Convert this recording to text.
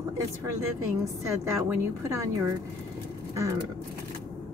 Is for Living said that when you put on your